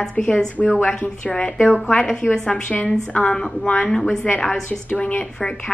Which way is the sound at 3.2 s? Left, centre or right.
Left.